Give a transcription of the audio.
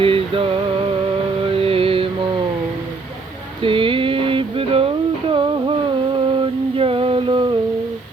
হৃদয়ে মোর তীব্র দহন জ্বালো।